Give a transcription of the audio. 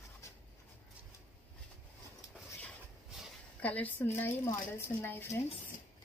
Colours ఉన్నాయి, models ఉన్నాయి friends.